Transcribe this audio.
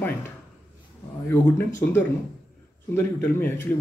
Point. Your good name? Sundar, no? Sundar, you tell me actually.